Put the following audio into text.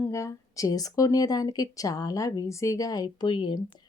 చేసుకునేదానికి చాలా ఈజీగా అయిపోయే.